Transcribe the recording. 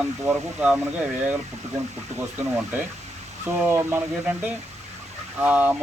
వరకు కామన్గా ఈగలు పుట్టుకొస్తూనే ఉంటాయి. సో మనకేంటంటే ఆ.